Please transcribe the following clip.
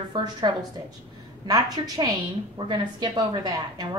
Your first treble stitch, not your chain. We're going to skip over that, and we're